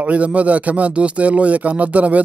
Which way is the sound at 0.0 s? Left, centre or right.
Right.